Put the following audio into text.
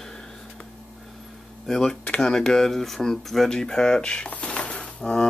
They looked kind of good from Veggie Patch.